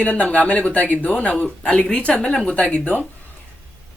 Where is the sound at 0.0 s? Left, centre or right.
Left.